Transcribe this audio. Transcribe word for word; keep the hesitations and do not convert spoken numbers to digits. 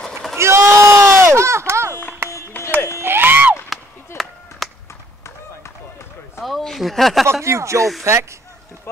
Yo! You do it. You do it. Oh. Fuck you, Joel Peck.